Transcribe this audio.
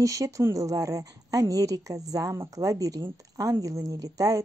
Бірнеше туындылары «Америка», «Замок», «Лабиринт», «Ангелы не летают».